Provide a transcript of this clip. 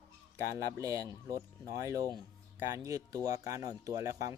การรับแรงลดน้อยลง การยืดตัว การอ่อนตัว และความ